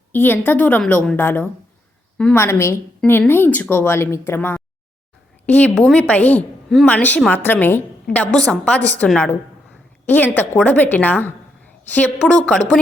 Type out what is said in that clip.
ఎంత దూరంలో ఉండాలో మనమే నిర్ణయించుకోవాలి మిత్రమా. ఈ భూమిపై మనిషి మాత్రమే డబ్బు సంపాదిస్తున్నాడు. ఎంత కూడబెట్టినా ఎప్పుడూ కడుపు.